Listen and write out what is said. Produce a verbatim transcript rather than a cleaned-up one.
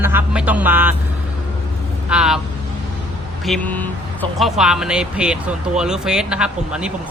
นะครับ ไม่ต้องมา อ่า พิมพ์ส่งข้อความมาในเพจส่วนตัวหรือเฟซนะครับ ผมอันนี้ผม